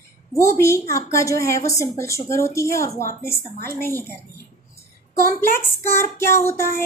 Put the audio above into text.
वो भी आपका जो है वो सिंपल शुगर होती है और वो आपने इस्तेमाल नहीं करनी है। कॉम्प्लेक्स कार्ब क्या होता है?